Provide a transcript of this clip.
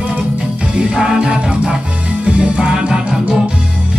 Ipanda tamba, ipanda tango.